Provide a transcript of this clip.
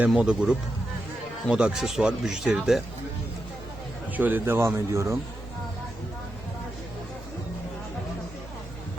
Moda Grup. Moda aksesuar bijuteride. Şöyle devam ediyorum.